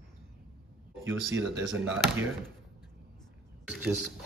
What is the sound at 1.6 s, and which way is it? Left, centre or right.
Speech, centre.